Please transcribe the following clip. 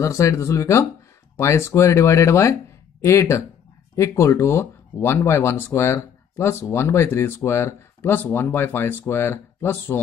Other side this will become pi square divided by 8 equal to 1 by 1 square plus 1 by 3 square plus 1 by 5 square plus so.